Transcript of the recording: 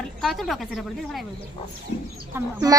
काय तू डोक्याचं रबर दे थोडा वेळ. थांब.